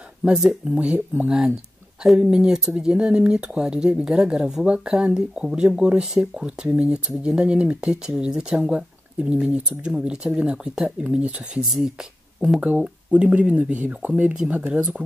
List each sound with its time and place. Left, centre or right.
0.5 s speech: right
2.1 s speech: centre
12.5 s speech: right